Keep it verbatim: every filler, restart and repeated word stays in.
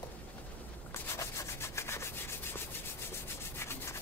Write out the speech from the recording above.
(no speech)